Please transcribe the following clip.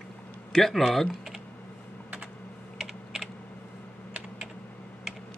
Get log.